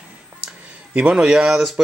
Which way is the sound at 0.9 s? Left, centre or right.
Right.